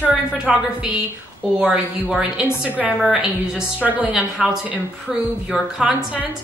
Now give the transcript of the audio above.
In photography, or you are an Instagrammer and you're just struggling on how to improve your content.